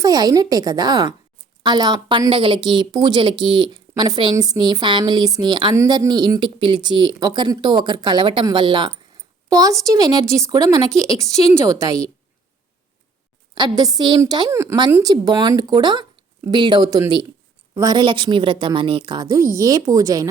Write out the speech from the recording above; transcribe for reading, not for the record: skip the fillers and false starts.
అయినట్టే కదా. అలా పండగలకి, పూజలకి మన ఫ్రెండ్స్ని, ఫ్యామిలీస్ని అందరినీ ఇంటికి పిలిచి ఒకరితో ఒకరు కలవటం వల్ల పాజిటివ్ ఎనర్జీస్ కూడా మనకి ఎక్స్చేంజ్ అవుతాయి. At the same time మంచి బాండ్ కూడా బిల్డ్ అవుతుంది. వరలక్ష్మి వ్రతం అనే కాదు, ఏ పూజ అయినా.